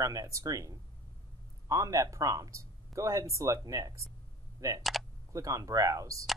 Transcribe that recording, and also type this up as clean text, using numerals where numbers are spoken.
On that screen, on that prompt, go ahead and select Next. Then click on Browse.